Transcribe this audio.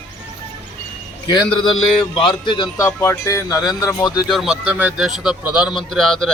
ಕೇಂದ್ರದಲ್ಲಿ ಭಾರತೀಯ ಜನತಾ ಪಾರ್ಟಿ, ನರೇಂದ್ರ ಮೋದಿಜಿಯವರು ಮತ್ತೊಮ್ಮೆ ದೇಶದ ಪ್ರಧಾನಮಂತ್ರಿ ಆದರೆ.